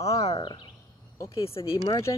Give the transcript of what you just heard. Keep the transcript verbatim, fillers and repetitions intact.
R. Okay, so the emergency.